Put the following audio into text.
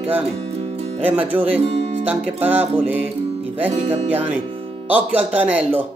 Cane, Re maggiore, stanche parabole di vecchi gabbiani, occhio al tranello.